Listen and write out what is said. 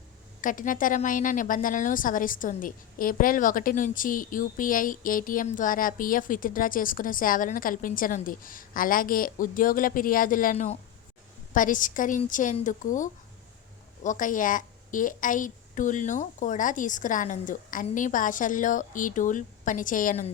కఠినతరమైన నిబంధనలను సవరిస్తుంది. ఏప్రిల్ 1 నుంచి UPI, ATM ద్వారా పీఎఫ్ విత్డ్రా చేసుకునే సేవలను కల్పించనుంది. అలాగే ఉద్యోగుల ఫిర్యాదులను పరిష్కరించేందుకు ఒక ఏఐ టూల్ను కూడా తీసుకురానుంది. అన్ని భాషల్లో ఈ టూల్ పనిచేయనుంది.